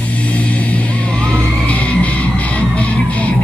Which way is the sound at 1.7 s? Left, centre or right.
Left.